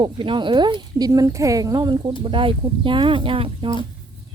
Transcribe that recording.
พี่น้องเอ้ยดินมันแข็งเนาะมันขุดบ่ได้ขุดยากยากพี่น้อง